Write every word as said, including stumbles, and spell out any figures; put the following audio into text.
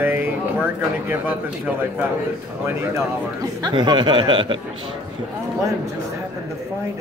They weren't going to give up until they found the twenty dollars. Len just happened to find